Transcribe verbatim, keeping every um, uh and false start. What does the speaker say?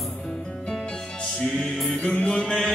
Și gândul meu.